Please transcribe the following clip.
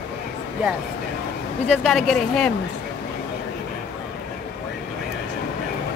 Yes. We just got to get it hemmed.